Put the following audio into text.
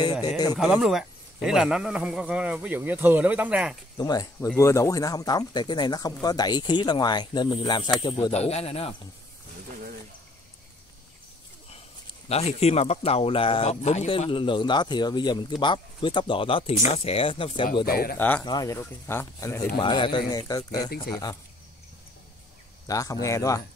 Mình khỏi bấm luôn á. Ý là nó không có, ví dụ như thừa nó mới tống ra. Đúng rồi, mình vừa đủ thì nó không tống, tại cái này nó không có đẩy khí ra ngoài nên mình làm sao cho vừa đủ. Đó thì khi mà bắt đầu là đúng cái lượng đó thì bây giờ mình cứ bóp với tốc độ đó thì nó sẽ vừa đủ. Đó. Đó, vậy ok. Đó, anh thử mở ra coi nghe có tiếng xì. Đó, không nghe đúng không?